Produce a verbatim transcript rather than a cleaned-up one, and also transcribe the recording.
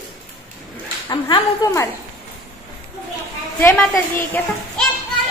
આમ હા, હું તો મારે જય માતાજી કેતા.